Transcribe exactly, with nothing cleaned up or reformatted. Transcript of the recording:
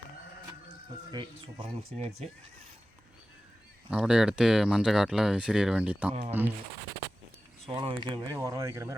Okay, சூப்பராக mixing ஆயிடுச்சு. அப்படியே எடுத்து மஞ்சள் காட்டில் விசிறிட வேண்டியது தான். சோளம் வைக்கிற மாதிரி, உரம் வைக்கிற மாதிரி.